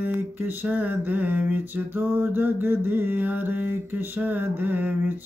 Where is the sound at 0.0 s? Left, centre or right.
Right.